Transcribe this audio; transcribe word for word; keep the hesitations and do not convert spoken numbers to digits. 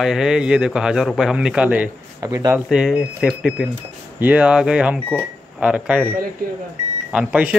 आए हैं. ये देखो, हजार रुपए हम निकाले, अभी डालते हैं सेफ्टी पिन. ये आ गए हमको. अरे काय रे, आणि पैसे?